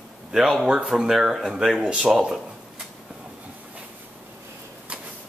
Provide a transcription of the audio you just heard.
They'll work from there and they will solve it.